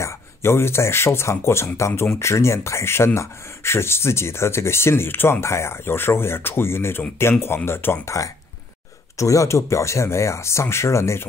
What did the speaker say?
由于在收藏过程当中执念太深呐，使自己的这个心理状态啊，有时候也处于那种癫狂的状态，主要就表现为啊，丧失了那种。